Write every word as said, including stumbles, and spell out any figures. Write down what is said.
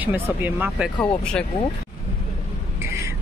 Weźmy sobie mapę Kołobrzegu.